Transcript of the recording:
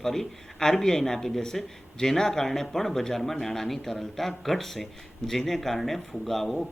ફરી આરબીઆઈને આપી દેશે, જેના કારણે પણ બજારમાં નાણાંની તરલતા ઘટશે, જેને કારણે ફુગાવો.